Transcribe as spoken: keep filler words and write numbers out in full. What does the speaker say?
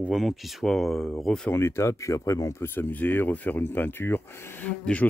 Vraiment qu'il soit refait en état, puis après ben, on peut s'amuser, refaire une peinture, des choses.